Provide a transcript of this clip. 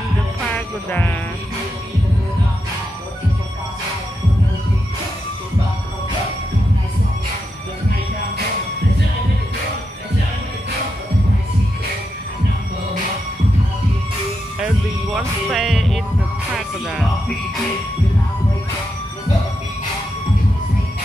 The pagoda. Everyone stay in the pagoda.